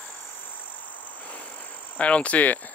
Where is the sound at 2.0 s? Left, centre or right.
Left.